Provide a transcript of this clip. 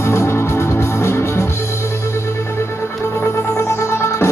(no speech)